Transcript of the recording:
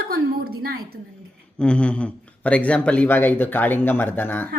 ಒಂದು 3 ದಿನ ಆಯಿತು ನನಗೆ. ಹ್ಞೂ ಹ್ಞೂ ಹ್ಞೂ ಫಾರ್ ಎಕ್ಸಾಂಪಲ್, ಇವಾಗ ಇದು ಕಾಳಿಂಗ ಮರ್ದನ.